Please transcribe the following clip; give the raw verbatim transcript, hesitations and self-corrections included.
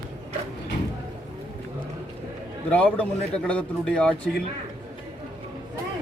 திராவிட முன்னேற்றக் கழகத்தினுடைய ஆட்சியில்.